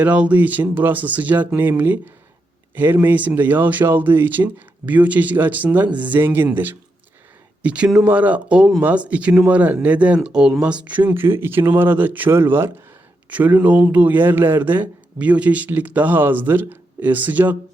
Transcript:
Aldığı için burası sıcak, nemli, her mevsimde yağış aldığı için biyoçeşitlilik açısından zengindir. 2 numara olmaz. 2 numara neden olmaz? Çünkü 2 numarada çöl var. Çölün olduğu yerlerde biyoçeşitlilik daha azdır. Sıcak.